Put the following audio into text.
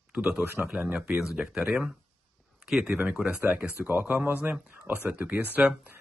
Tudatosnak lenni a pénzügyek terén. 2 éve, mikor ezt elkezdtük alkalmazni, azt vettük észre,